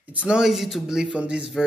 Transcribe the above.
It's not easy to believe from this verse.